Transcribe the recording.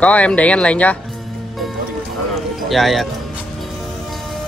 Có em điện anh liền cho. Dạ dạ.